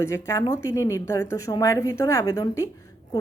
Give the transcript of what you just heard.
যে কেন তিনি নির্ধারিত সময়ের ভিতরে আবেদনটি।